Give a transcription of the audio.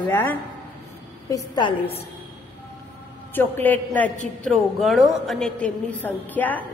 આવ્યા 45. ચોકલેટના ચિત્રો ગણો અને તેમની સંખ્યા.